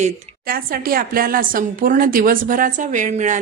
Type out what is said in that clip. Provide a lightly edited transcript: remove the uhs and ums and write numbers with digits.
त्यासाठी आपल्याला संपूर्ण दिवसभराचा वेळ मिळाला.